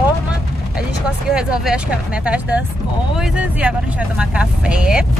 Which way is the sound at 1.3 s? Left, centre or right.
Centre.